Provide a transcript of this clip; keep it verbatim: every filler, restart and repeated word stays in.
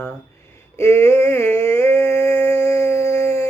એ.